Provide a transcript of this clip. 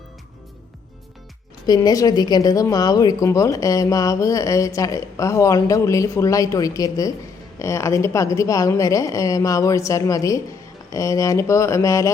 പിന്നെ ശ്രദ്ധിക്കേണ്ടത്, മാവ് ഒഴിക്കുമ്പോൾ മാവ് ആ ഹോളിന്റെ ഉള്ളിൽ ഫുള്ളായിട്ട് ഒഴിക്കരുത്. അതിന്റെ പകുതി ഭാഗം വരെ മാവ് ഒഴിച്ചാൽ മതി. ഞാനിപ്പോൾ മേലെ